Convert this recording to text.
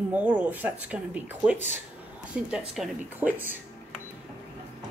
More, or if that's going to be quits. I think that's going to be quits.